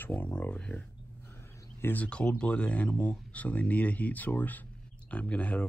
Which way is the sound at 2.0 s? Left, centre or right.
Centre.